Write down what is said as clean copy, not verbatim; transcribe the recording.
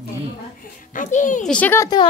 Tsis siab koj twg.